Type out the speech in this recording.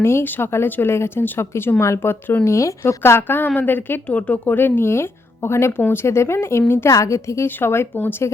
অনেক সকালে চলে গেছেন সব কিছু মালপত্র নিয়ে। তো কাকা আমাদেরকে টোটো করে নিয়ে ওখানে পৌঁছে দেবেন। এমনিতে আগে থেকেই সবাই পৌঁছে।